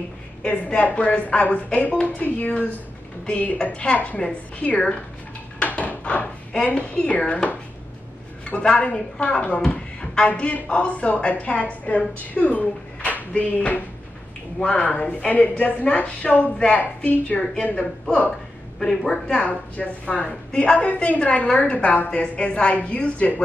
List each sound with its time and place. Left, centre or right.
0.4 s a woman's voice: left
5.6 s drawer open or close: left
8.5 s a woman's voice: left
14.6 s a woman's voice: left
18.8 s a woman's voice: centre
19.3 s a woman's voice: left